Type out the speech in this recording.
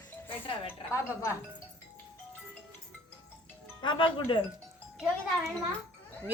வெட்டுறா வெட்டுறா. பாப்பா பாப்பா குடு. யோகிதா வேணுமா?